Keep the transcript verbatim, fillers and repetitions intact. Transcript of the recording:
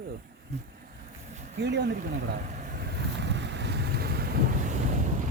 കീളി വന്നിരിക്കണം ഇവിടെ.